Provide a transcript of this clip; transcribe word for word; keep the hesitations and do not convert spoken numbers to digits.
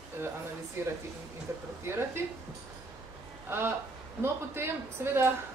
Analizirati in interpretirati. No, potem seveda.